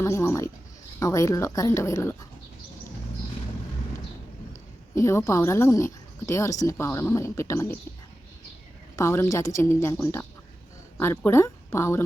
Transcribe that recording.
అనేమో మరి ఆ వైర్లలో, కరెంటు వైర్లలో. ఏవో పావురాల్లా ఉన్నాయి, ఒకటే అరుస్తున్నాయి. పావురమా మరి పిట్టమని చెప్పి పావురం జాతికి చెందింది అనుకుంటా. అరుపు కూడా పావురం.